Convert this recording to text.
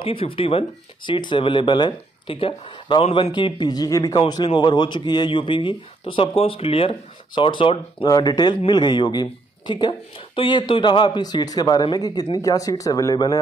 की 51 seats available है, ठीक है। राउंड 1 की पीजी की भी काउंसलिंग ओवर हो चुकी है यूपी की, तो सबको clear short short detail मिल गई होगी, ठीक है। तो ये तो रहा आपकी सीट्स के बारे में कि कितनी क्या सीट्स अवेलेबल हैं।